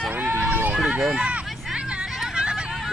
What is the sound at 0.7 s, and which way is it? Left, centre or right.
Run, right.